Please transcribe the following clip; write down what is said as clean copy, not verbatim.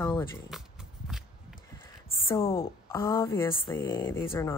So obviously these are not